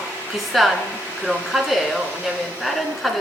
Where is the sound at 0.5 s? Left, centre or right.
Centre.